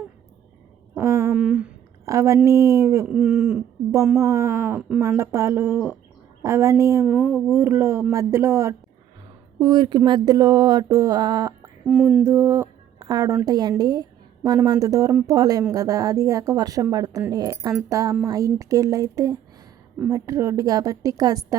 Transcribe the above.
అవన్నీ బొమ్మ మండపాలు అవన్నీ ఏమో ఊర్లో మధ్యలో, ఊరికి మధ్యలో అటు ముందు ఆడుంటాయండి. మనం అంత దూరం పోలేము కదా. అది కాక వర్షం పడుతుంది. అంతా మా ఇంటికి వెళ్ళి అయితే మట్టి రోడ్డు కాబట్టి కాస్త.